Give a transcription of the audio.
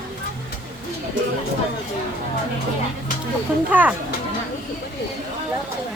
ขอบคุณค่ะ